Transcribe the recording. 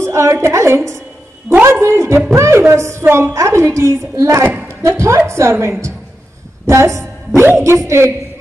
Our talents, God will deprive us from abilities like the third servant. Thus, being gifted